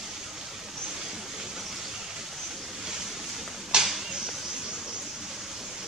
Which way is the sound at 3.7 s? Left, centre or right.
Right.